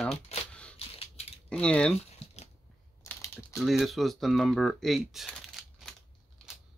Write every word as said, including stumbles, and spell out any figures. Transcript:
And I believe this was the number eight.